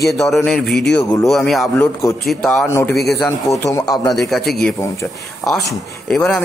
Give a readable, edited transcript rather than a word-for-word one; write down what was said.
যে ধরনের ভিডিওগুলো আমি আপলোড করছি তার নোটিফিকেশান প্রথম আপনাদের কাছে গিয়ে পৌঁছায়। আসুন এবার আমি